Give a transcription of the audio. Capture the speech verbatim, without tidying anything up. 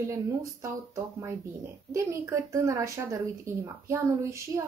Nu stau tocmai bine. De mică, tânăra și-a dăruit inima pianului și a